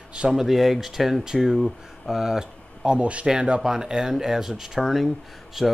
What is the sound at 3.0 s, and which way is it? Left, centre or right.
Speech, right.